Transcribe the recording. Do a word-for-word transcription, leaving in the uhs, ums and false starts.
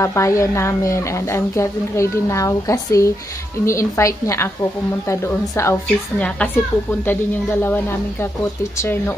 Bayan namin, and I'm getting ready now kasi ini-invite niya ako pumunta doon sa office niya kasi pupunta din yung dalawa namin ka-co-teacher noon.